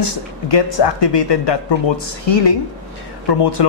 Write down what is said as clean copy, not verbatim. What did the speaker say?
Gets activated that promotes healing, promotes